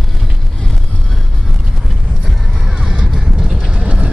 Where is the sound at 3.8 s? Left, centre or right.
Right.